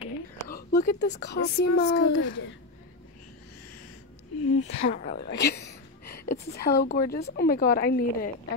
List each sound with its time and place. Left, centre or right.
0.0 s a woman's voice: left
4.5 s speech: left
4.8 s a woman's voice: left